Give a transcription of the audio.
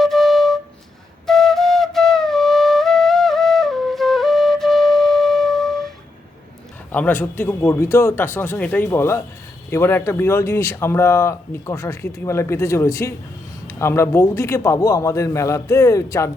আমরা সত্যি খুব গর্বিত। তার সঙ্গে সঙ্গে এটাই বলা, এবারে একটা বিরল জিনিস আমরা নিক্কণ সাংস্কৃতিক মেলায় পেতে চলেছি। আমরা বৌদিকে পাবো আমাদের মেলাতে 4।